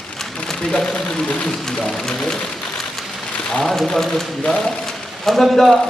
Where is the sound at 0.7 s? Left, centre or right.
Centre.